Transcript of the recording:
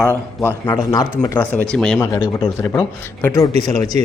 North மெட்ராஸை வச்சு மையமாக எடுக்கப்பட்ட ஒரு திரைப்படம். பெட்ரோல் டீசலை வச்சு.